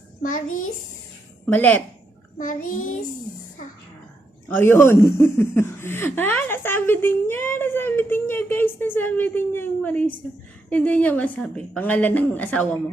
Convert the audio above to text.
Maris. Malet. Marisa. Ayun. Ah, nasabi din niya. Nasabi din niya, guys. Nasabi din niya yung Marisa. Hindi niya masabi. Pangalan ng asawa mo.